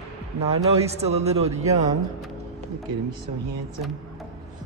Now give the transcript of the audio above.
Now I know he's still a little young. Look at him, he's so handsome.